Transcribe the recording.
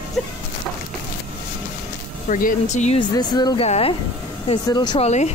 We're getting to use this little guy, this little trolley.